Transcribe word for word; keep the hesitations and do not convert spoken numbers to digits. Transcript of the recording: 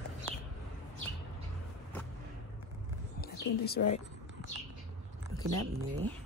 I doing this right? Looking at me.